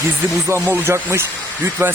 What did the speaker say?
Gizli buzlanma olacakmış. Lütfen.